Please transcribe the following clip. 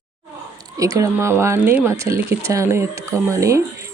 ఇక్కడ మా వాడిని మా చెల్లికి ఇచ్చాను ఎత్తుకోమని.